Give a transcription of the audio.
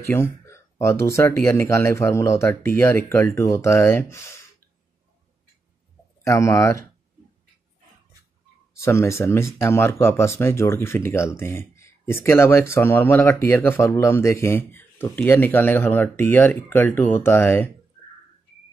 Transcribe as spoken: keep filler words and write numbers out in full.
क्यों? और दूसरा टी आर निकालने का फार्मूला होता है T R equal to होता है M R summation, means M R को आपस में जोड़ के फिर निकालते हैं। इसके अलावा एक नॉर्मल अगर टी आर का फार्मूला हम देखें तो टी आर निकालने का formula T R equal to होता है।